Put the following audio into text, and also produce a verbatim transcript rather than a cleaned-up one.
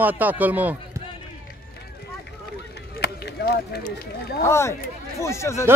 Atacă-l, mă! Hai, fugi, Cezăre!